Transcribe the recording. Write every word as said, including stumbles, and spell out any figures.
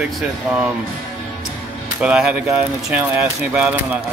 Fix it. Um, but I had a guy on the channel ask me about them, and I,